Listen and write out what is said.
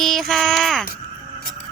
ดีค่ะ